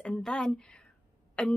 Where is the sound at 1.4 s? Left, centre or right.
Left.